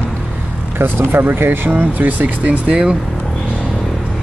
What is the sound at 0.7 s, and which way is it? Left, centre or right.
Speech, right.